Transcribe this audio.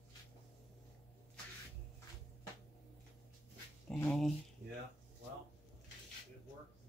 Okay. Yeah, well, it works.